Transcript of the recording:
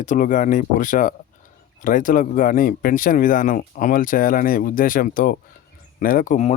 రైతులు కానీ పురుష రైతులకు కానీ పెన్షన్ విధానం అమలు చేయాలనే ఉద్దేశంతో నెలకు 3.